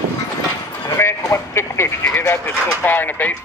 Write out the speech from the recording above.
Command 162, did you hear that? There's still fire in the basement.